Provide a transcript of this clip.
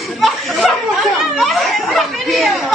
One more time.